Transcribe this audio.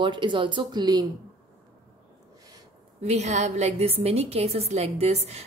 Is also clean. We have like this many cases like this.